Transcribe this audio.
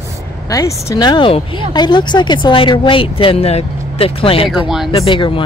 Nice to know. Yeah. It looks like it's lighter weight than the clamp. Bigger ones. The bigger ones.